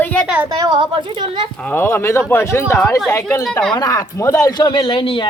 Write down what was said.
જતા હતા એ ઓહો પડશે ચોરને. હા, અમે તો પડશે ને તમારી સાયકલ તમારા હાથમાં જ આલશો અમે લઈને.